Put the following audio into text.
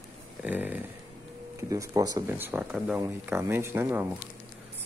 Que Deus possa abençoar cada um ricamente, né, meu amor?